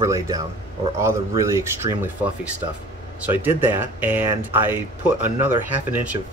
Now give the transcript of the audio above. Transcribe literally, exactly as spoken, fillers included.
Overlay down, or all the really extremely fluffy stuff. So I did that, and I put another half an inch of